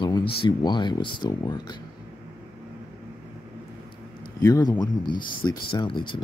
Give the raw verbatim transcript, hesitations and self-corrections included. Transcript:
I wouldn't see why it would still work. You're the one who needs to sleep soundly tonight.